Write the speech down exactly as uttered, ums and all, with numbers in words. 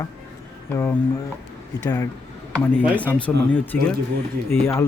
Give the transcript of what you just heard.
এবং এটা মানে স্যামসুং মানে হচ্ছে গিয়ে এই।